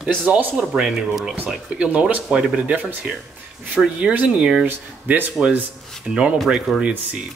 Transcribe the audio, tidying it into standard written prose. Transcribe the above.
This is also what a brand new rotor looks like, but you'll notice quite a bit of difference here. For years and years, this was a normal brake rotor you'd see.